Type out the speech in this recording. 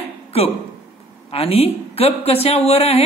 Cup. आणि cup कशावर आहे?